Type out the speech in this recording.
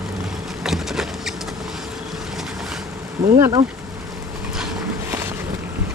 มืองัดเอา